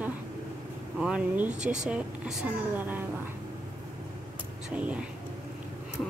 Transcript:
और नीचे से ऐसा नज़र आएगा, सही है।